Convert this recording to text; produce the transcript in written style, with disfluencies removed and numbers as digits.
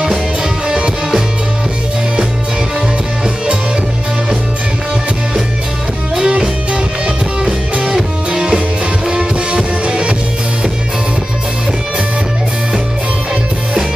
(no speech)